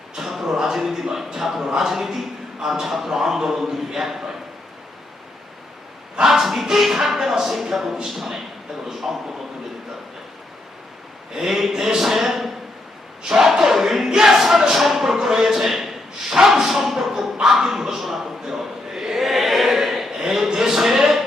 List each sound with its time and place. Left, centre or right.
0.2 s music: centre
1.1 s a man's voice: centre
6.2 s speech: centre
11.3 s speech: centre
13.6 s a sound: centre